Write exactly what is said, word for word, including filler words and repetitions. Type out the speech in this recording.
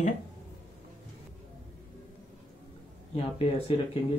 है। यहाँ पे ऐसे रखेंगे।